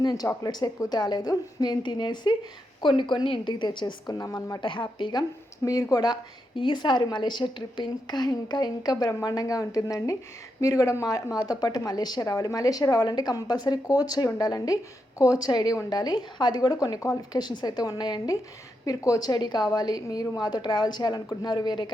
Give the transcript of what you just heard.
నేను చాక్లెట్స్ ఎక్కువ తేలేదు, మేము తినేసి కొన్ని కొన్ని ఇంటికి తెచ్చేసుకున్నాం అనమాట హ్యాపీగా. మీరు కూడా ఈసారి మలేషియా ట్రిప్ ఇంకా ఇంకా ఇంకా బ్రహ్మాండంగా ఉంటుందండి. మీరు కూడా మాతో పాటు మలేషియా రావాలి. మలేషియా రావాలంటే కంపల్సరీ కోచ్ అయి ఉండాలండి, కోచ్ ఐడి ఉండాలి. అది కూడా కొన్ని క్వాలిఫికేషన్స్ అయితే ఉన్నాయండి. మీరు కోచ్ ఐడి కావాలి, మీరు మాతో ట్రావెల్ చేయాలనుకుంటున్నారు వేరే.